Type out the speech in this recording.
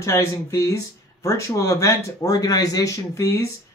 Advertising fees, virtual event organization fees,